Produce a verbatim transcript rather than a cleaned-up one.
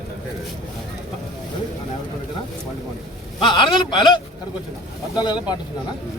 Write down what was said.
ఆరు వందల రూపాయలు కనుక్కొచ్చిన పద్నాలుగు వేల పాట వచ్చిందా?